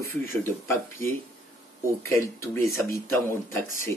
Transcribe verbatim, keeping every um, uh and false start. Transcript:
Refuge de papier auquel tous les habitants ont accès.